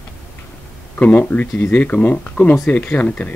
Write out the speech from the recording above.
Comment l'utiliser, comment commencer à écrire à l'intérieur.